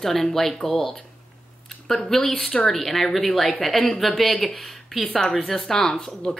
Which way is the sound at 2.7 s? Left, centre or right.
Centre.